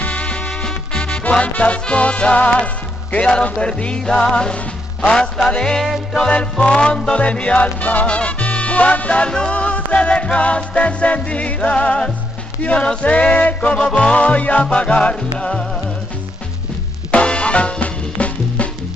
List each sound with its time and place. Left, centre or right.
0.0 s music: left
1.4 s music: left
17.1 s music: left